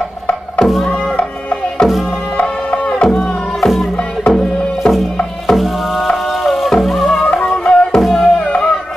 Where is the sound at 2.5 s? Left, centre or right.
Left.